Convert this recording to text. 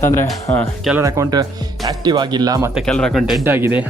ಅಂದರೆ ಕೆಲವರ account active ಆಗಿಲ್ಲ ಮತ್ತು ಕೆಲವರ ಅಕೌಂಟ್ ಡೆಡ್ ಆಗಿದೆ.